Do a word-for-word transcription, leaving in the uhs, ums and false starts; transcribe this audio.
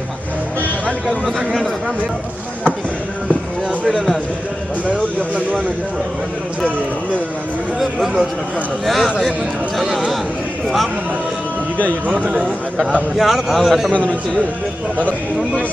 ఇదే ఈ రోడ్డు కట్ట కట్ట మీద నుంచి.